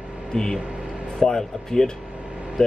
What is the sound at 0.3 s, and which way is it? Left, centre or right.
Speech, centre.